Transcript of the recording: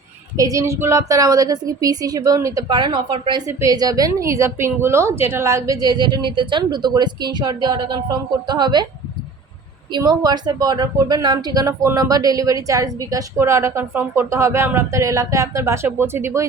এই জিনিসগুলো আপনারা আমাদের কাছ থেকে পিস হিসেবেও নিতে পারেন, অফার প্রাইসে পেয়ে যাবেন হিজাব পিনগুলো। যেটা লাগবে, যে যেটা নিতে চান দ্রুত করে স্ক্রিনশট দিয়ে অর্ডার কনফার্ম করতে হবে। ইমো হোয়াটসঅ্যাপে অর্ডার করবেন, নাম, ঠিকানা, phone number, delivery charge বিকাশ করে অর্ডার কনফার্ম করতে হবে। আমরা আপনার এলাকায় আপনার বাসায় পৌঁছে দিব।